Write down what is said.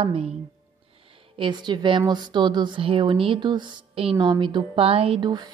Amém. Estivemos todos reunidos em nome do Pai, do